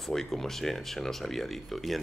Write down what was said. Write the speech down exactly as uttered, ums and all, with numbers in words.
Foi como se, se nos había dito. E.